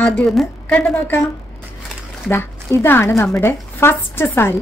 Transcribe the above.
ആദ്യം ഒന്ന് കണ്ടു നോക്കാം. ഇതാണ് നമ്മുടെ ഫസ്റ്റ് സാരി.